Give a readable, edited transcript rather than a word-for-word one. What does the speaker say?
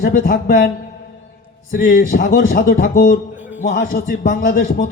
হিসেবে থাকবেন শ্রী সাগর সাধু ঠাকুর, মহাসচিব বাংলাদেশ।